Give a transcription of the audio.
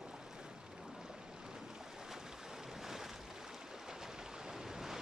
(no speech)